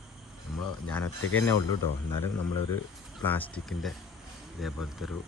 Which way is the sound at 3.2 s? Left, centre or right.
Centre.